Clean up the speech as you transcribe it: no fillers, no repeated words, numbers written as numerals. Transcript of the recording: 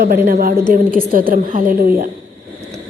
బడినవాడు. దేవునికి స్తోత్రం. హల్లెలూయా.